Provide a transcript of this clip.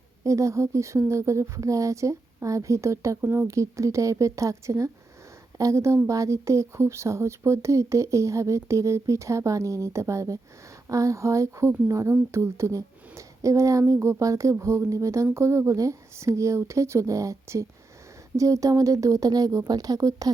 এ দেখো কি সুন্দর করে ফুলে আছে, আর ভিতরটা কোনো গিটলি টাইপের থাকছে না। একদম বাড়িতে খুব সহজ পদ্ধতিতে এইভাবে তেলের পিঠা বানিয়ে নিতে পারবে, আর হয় খুব নরম তুলতুলে। এবারে আমি গোপালকে ভোগ নিবেদন করবো বলে সিঁড়িয়ে উঠে চলে যাচ্ছি। যেহেতু আমাদের দোতলায় গোপাল ঠাকুর থাকে।